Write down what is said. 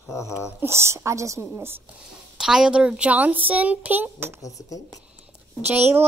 Haha. I just missed. Tyler Johnson, pink. Yep, that's the pink. Jayla.